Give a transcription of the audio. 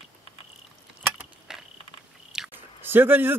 谢哥，你是。